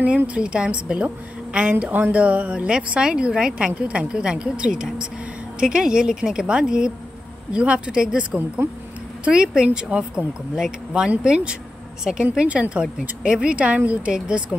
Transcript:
Name 3 times below, and on the left side you write thank you, thank you, thank you 3 times. ठीक है, ये लिखने के बाद ये you have to take this kumkum, 3 pinch of kumkum, like 1 pinch, second pinch and third pinch. Every time you take this